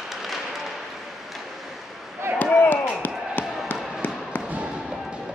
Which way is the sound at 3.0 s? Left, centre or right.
Left.